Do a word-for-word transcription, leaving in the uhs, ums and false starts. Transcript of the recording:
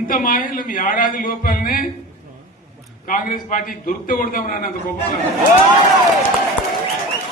ఇంత మాయలు ఏడాది లోపలనే కాంగ్రెస్ పార్టీ దొరికితే కొడతాం అంత గొప్ప.